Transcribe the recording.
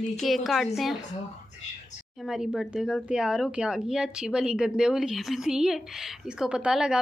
Cake काटते हैं। हमारी बर्थडे गर्ल तैयार होके आ गई है, अच्छी भली गंदे हुलिये में थी है, इसको पता लगा।